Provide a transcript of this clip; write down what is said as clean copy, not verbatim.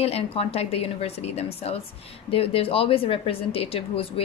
And contact the university themselves. There's always a representative who's